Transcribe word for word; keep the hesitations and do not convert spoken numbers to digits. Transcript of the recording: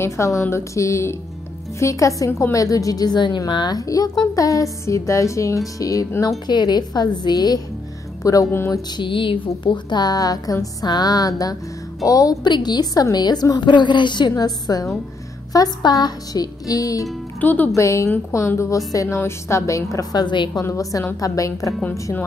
Falando que fica assim com medo de desanimar, e acontece da gente não querer fazer por algum motivo, por estar cansada ou preguiça mesmo, a procrastinação faz parte e tudo bem quando você não está bem para fazer, quando você não está bem para continuar.